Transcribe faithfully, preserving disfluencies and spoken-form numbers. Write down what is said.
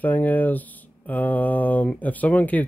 Thing is, um, if someone keeps